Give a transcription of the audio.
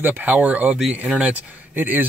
The power of the internet. It is